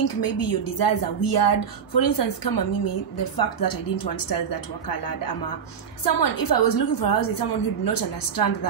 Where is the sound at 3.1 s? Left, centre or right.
Left.